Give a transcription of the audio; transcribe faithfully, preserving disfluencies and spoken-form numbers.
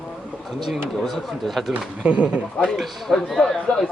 던지는 게 어설픈데 잘 들어오네. 아니, 아니 주자, 주자가.